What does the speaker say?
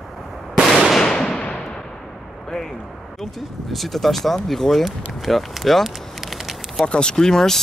Bang. Komt ie? Je ziet het daar staan, die rode. Ja. Ja? Fuck our Screamers.